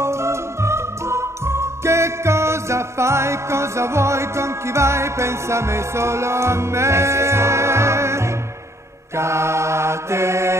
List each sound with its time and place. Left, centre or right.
0.0 s music: right
9.1 s mantra: right